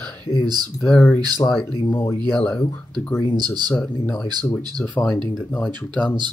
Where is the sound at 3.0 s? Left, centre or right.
Left.